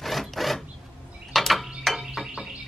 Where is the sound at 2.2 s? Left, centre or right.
Centre.